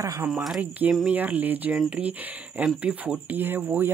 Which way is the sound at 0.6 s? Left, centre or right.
Right.